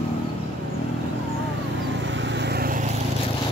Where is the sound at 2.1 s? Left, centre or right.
Right.